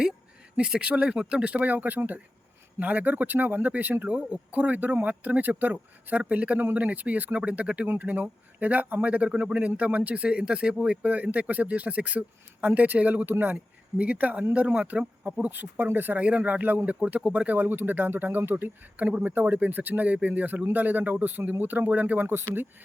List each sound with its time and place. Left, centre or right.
0.5 s speech: centre; by 4.1 s right
4.1 s speech: right
11.0 s speech: right
15.4 s speech: right